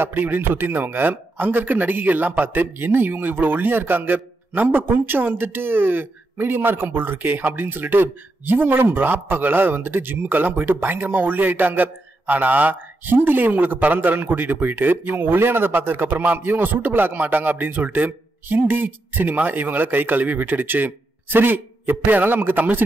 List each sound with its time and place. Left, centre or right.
0.0 s speech: right